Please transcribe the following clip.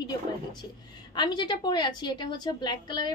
Video করে দিচ্ছি। আমি যেটা পরে আছি এটা হচ্ছে ব্ল্যাক কালারের।